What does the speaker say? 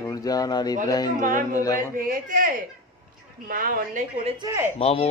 নুরজাহান আর ইব্রাহিম দুজন মিলে এখন ভেঙেছে, মা অন্যায় করেছে। মা।